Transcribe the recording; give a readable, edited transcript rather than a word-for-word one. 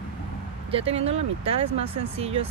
Ya teniendo la mitad es más sencillo.